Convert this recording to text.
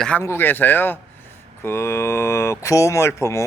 한국에서요, 그 구호물품.